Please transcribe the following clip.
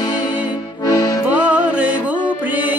Варыгу.